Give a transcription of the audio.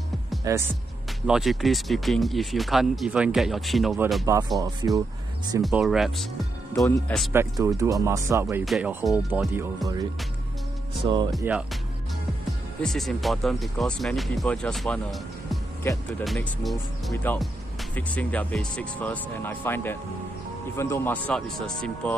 As logically speaking, if you can't even get your chin over the bar for a few simple reps, don't expect to do a muscle up where you get your whole body over it. So yeah, this is important because many people just want to get to the next move without fixing their basics first, and I find that even though muscle up is a simple